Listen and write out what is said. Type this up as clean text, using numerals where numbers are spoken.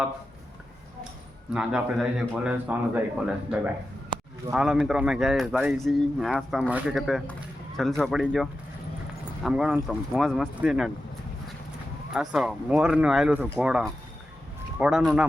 ના, આજે આપણે જાય છે કોલેજ, તો હાલો જાય college. Bye bye. હાલો મિત્રો, અમે ગયા જાય છીએ. આસ્તામાં હકીકતે જલસો પડી ગયો. આમ ગણો ને તો મોજ મસ્તી ને. આ તો મોરનું આવેલું હતું ઘોડા, ઘોડાનું નામ.